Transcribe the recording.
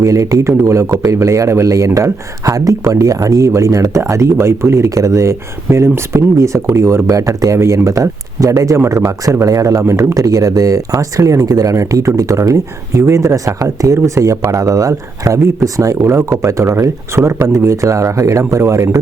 ஒருவேளை T20 உலகக்கோப்பையில் விளையாடவில்லை என்றால் ஹர்திக் பாண்டியா அணியை வழிநடத்த அதிக வாய்ப்புகள் இருக்கிறது. மேலும் ஸ்பின் வீசக்கூடிய ஒரு பேட்டர் தேவை என்பதால் ஜடேஜா மற்றும் அக்சர் விளையாடலாம் என்றும் தெரிகிறது. ஆஸ்திரேலிய அணிக்கு எதிரான T20 தொடரில் யுவேந்திர சஹால் தேர்வு செய்யப்படாததால் ரவி பிஷ்னாய் உலகக்கோப்பை தொடரில் சுழற்பந்து வீச்சாளராக இடம்பெறுவார் என்று